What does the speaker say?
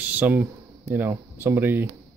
Somebody